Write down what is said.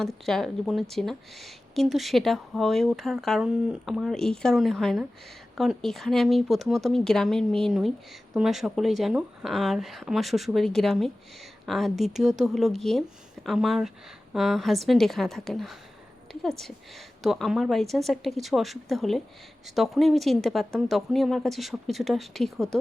আমাদের জীবনের চেনা। কিন্তু সেটা হয়ে ওঠার কারণ আমার এই কারণে হয় না, কারণ এখানে আমি প্রথমত আমি গ্রামের মেয়ে নই, তোমরা সকলেই জানো। আর আমার শ্বশুরবাড়ি গ্রামে। আর দ্বিতীয়ত হলো গিয়ে আমার হাজব্যান্ড এখানে থাকে না, ঠিক আছে? তো আমার বাই চান্স একটা কিছু অসুবিধা হলে তখনই আমি চিনতে পারতাম, তখনই আমার কাছে সব কিছুটা ঠিক হতো।